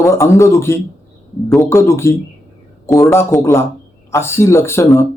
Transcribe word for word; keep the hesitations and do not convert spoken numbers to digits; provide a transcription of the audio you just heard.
अंगदुखी, डोकंदुखी, कोरडा खोकला अशी लक्षणं.